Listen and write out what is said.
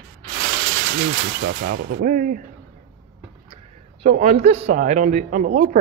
Move some stuff out of the way. So on this side, on the low